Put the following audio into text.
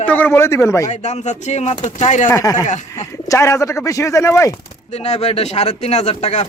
করে বলে দিবেন ভাই। ভাই দাম চাচ্ছি মাত্র 4000 টাকা। 4000 টাকা বেশি হয়ে যায় না ভাই? না ভাই, এটা 3500 টাকা।